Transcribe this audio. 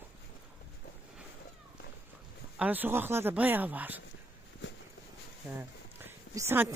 Ara sokaklarda bayağı var. He. Bir saat.